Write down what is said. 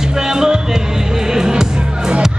Scrambled eggs.